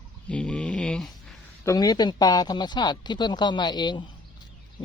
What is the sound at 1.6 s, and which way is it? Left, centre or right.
Speech, centre.